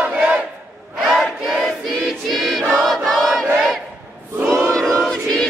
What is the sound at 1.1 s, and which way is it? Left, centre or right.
Choir, centre.